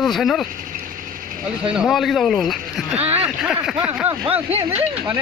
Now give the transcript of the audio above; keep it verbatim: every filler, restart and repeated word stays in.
छैन र? अलि छैन। म अलिकति अग्लो होला।